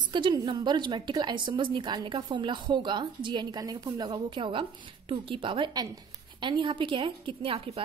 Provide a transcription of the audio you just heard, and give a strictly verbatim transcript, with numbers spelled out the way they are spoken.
इसका जो number of geometrical isomers निकालने का फॉर्मूला होगा, जी आई निकालने का फॉर्मूला होगा, वो क्या होगा, टू की power N. N यहाँ पे क्या है, कितने आपके पास।